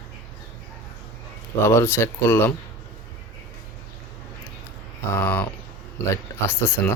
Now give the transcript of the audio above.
তো আবারও চেক করলাম, লাইট আসতেছে না।